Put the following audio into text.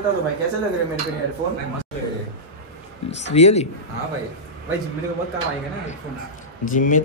तो भाई, कैसे लग रहे हैं मेरे को हेडफोन? मस्त लग रहे हैं। रियली? हाँ भाई, भाई जिम में तो बहुत काम आएगा ना हेडफोन। जिम में।